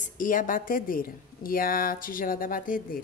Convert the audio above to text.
E a batedeira, e a tigela da batedeira.